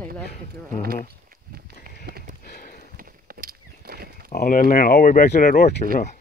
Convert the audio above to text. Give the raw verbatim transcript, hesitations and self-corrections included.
They left the garage. Uh-huh. All that land, all the way back to that orchard, huh?